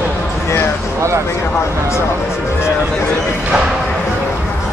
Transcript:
Yeah, making it hard for himself. Yeah.